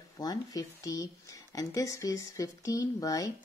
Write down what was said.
150, and this is 15 by